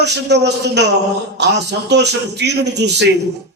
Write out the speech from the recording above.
సంతోషంతో వస్తుందో ఆ సంతోషపు తీరును చూసి.